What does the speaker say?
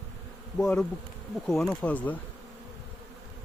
Bu arı bu kovana fazla.